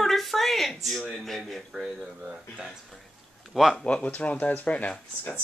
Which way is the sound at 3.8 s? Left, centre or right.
Left.